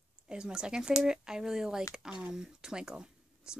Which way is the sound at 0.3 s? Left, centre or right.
Centre.